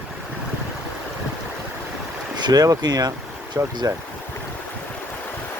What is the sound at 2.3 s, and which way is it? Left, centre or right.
Speech, right.